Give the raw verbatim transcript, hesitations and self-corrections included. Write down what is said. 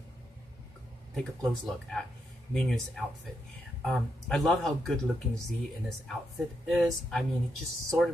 Take a close look at Minhyu's outfit. Um, I love how good looking Z in his outfit is. I mean, it just sort of